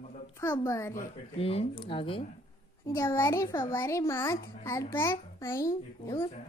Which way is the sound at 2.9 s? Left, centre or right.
Centre.